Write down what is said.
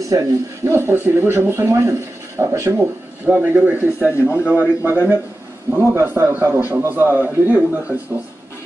Христианин. Его спросили, вы же мусульманин? А почему главный герой христианин? Он говорит, Магомед много оставил хорошего, но за людей умер Христос.